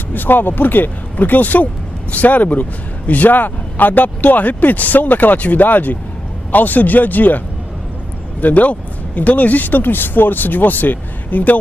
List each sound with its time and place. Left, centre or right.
0.1 s speech: left